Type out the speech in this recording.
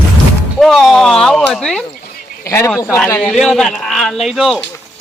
ઓ, આવું હતું એમ? હેડ પોપટલાલ, લ્યો તાર, આ લઈ દો.